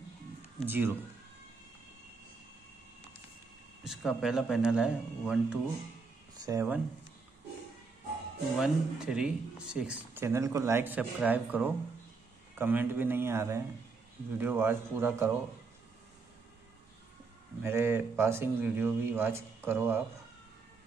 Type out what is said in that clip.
0। इसका पहला पैनल है 127136। चैनल को लाइक सब्सक्राइब करो, कमेंट भी नहीं आ रहे हैं, वीडियो वॉच पूरा करो, मेरे पासिंग वीडियो भी वॉच करो आप।